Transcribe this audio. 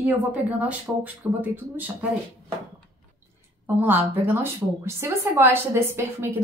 E eu vou pegando aos poucos, porque eu botei tudo no chão. Peraí. Vamos lá, vou pegando aos poucos. Se você gosta desse perfume aqui.